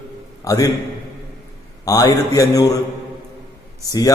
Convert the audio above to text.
അതിൽ 1500 CR.